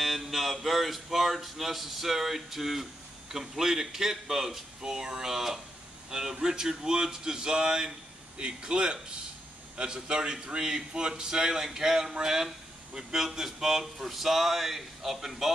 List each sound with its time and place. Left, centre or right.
0.0 s mantra: centre
0.7 s a man's voice: centre